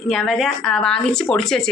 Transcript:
ഞവര വാങ്ങിച്ച് പൊടിച്ച് വെച്ച്.